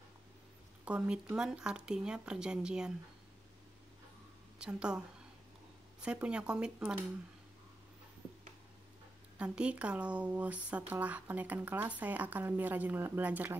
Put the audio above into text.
Komitmen artinya perjanjian. Contoh, saya punya komitmen. Nanti kalau setelah penaikan kelas saya akan lebih rajin belajar lagi.